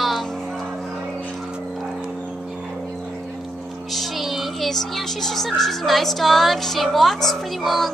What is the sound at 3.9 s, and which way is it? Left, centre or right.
Music, centre.